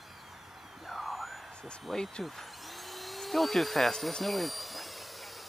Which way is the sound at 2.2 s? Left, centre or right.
Centre.